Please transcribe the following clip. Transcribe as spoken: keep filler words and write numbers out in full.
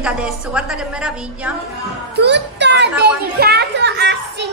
Adesso, guarda che meraviglia. Tutto dedicato a